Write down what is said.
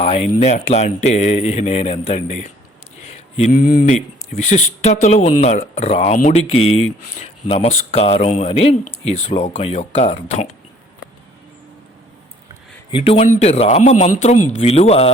ఆయన్నే అట్లా అంటే నేనెంతండి. ఇన్ని విశిష్టతలు ఉన్న రాముడికి నమస్కారం అని ఈ శ్లోకం యొక్క అర్థం. ఇటువంటి రామ మంత్రం విలువ.